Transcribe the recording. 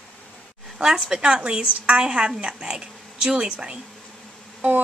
Last but not least, I have Nutmeg, Julie's bunny. Or